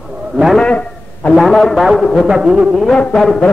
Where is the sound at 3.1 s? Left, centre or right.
Centre.